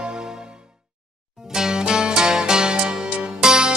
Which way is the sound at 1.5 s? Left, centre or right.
Centre.